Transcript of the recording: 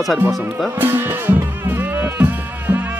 पछाडि बसौँ त।